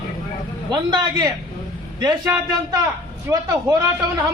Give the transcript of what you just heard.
ಒಂದಾಗಿ ದೇಶಾದ್ಯಂತ ಇವತ್ತು ಹೋರಾಟವನ್ನು.